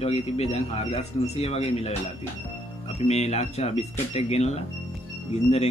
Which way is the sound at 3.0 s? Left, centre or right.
Left.